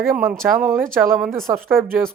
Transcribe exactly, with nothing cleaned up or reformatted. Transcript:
అలాగే మన ఛానల్ని చాలామంది సబ్స్క్రైబ్ చేసుకు.